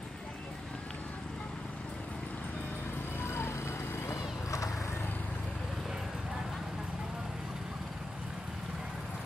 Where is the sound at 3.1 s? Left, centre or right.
Left.